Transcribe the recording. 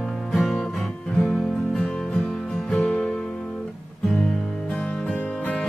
(no speech)